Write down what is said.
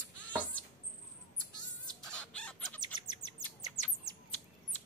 (no speech)